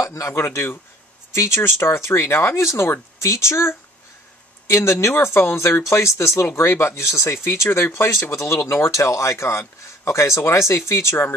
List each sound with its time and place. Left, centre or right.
0.0 s speech: left